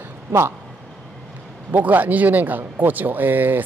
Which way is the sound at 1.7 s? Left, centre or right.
Right.